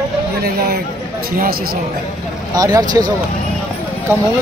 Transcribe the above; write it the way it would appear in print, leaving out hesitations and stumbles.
ये ले जाए 8600 का। 8600 का। कम होंगे।